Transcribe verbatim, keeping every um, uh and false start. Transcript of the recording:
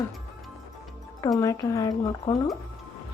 Tomato add ಮಾಡಿಕೊಂಡು.